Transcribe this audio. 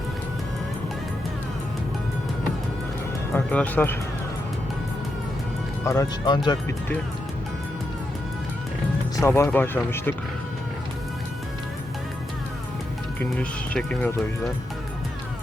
Arkadaşlar, araç ancak bitti. Sabah başlamıştık. Gündüz çekemiyordu o yüzden.